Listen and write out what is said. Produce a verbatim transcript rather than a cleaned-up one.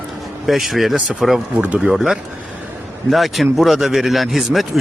beş riyale sıfıra vurduruyorlar. Lakin burada verilen hizmet.